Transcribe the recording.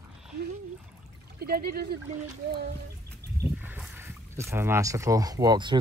Just have a nice little walk through.